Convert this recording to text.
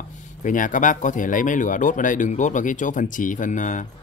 Về nhà các bác có thể lấy máy lửa đốt vào đây, đừng đốt vào cái chỗ phần chỉ phần.